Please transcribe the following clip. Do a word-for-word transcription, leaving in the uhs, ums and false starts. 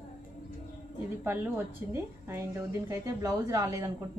ఇది పళ్ళు వచ్చింది. అండ్ దీనికైతే బ్లౌజ్ రాలేదనుకుంటున్నాను.